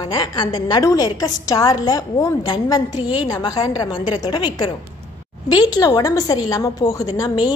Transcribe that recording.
அந்த நடுவில் இருக்க ஸ்டாரில் ஓம் தன்வந்திரியே நமகன்ற மந்திரத்தோட வைக்கிறோம். வீட்டில் உடம்பு சரியில்லாமல் போகுதுன்னா மெயின்.